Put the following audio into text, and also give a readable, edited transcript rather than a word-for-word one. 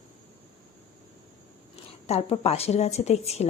তারপর পাশের গাছে দেখছিলাম।